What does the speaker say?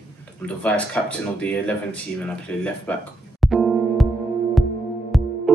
I'm the vice captain of the Year 11 team and I play left back.